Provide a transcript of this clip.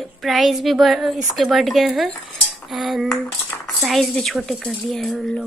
Price भी इसके बढ़ गए हैं एंड साइज़ भी छोटे कर दिए हैं उन लोग।